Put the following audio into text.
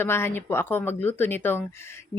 Samahan niyo po ako magluto nitong.